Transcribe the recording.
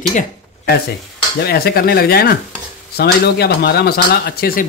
ठीक है। ऐसे जब ऐसे करने लग जाए ना, समझ लो कि अब हमारा मसाला अच्छे से।